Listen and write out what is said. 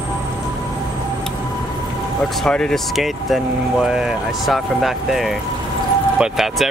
Looks harder to skate than what I saw from back there. But that's